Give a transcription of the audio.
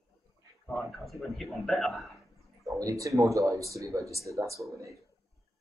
Oh, I can't see if I can hit one better. Oh, we need two more drives to be registered. That's what we need.